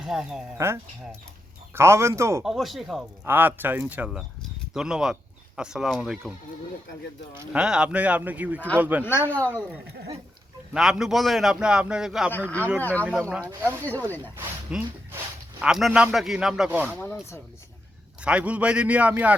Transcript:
হ্যাঁ হ্যাঁ। হ্যাঁ? হ্যাঁ। খাওয়াবেন তো? অবশ্যই খাওয়াবো। আচ্ছা, ইনশাল্লাহ। ধন্যবাদ, আসসালামু আলাইকুম। হ্যাঁ, আপনি কি বলবেন? না না, না, আপনি বলেন, আপনার ভিডিও নিলাম না। আমি কিছু বলি না। হুম, আপনার নামটা কি? নামটা কোন? আমার নাম সাইফুল ইসলাম। সাইফুল ভাইরে নিয়ে আমি।